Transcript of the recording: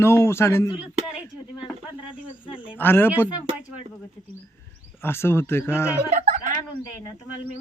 9 साडे चुलच करायची होती, माझं 15 दिवस झाले. अरे गॅस संपायची वाट बघत होती मी. असं होतंय का? तुम्ही काय मला आणून द्यायना तुम्हाला मी.